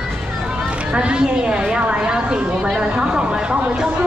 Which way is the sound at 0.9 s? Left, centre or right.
Centre.